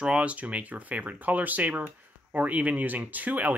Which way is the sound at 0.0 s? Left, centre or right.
Centre.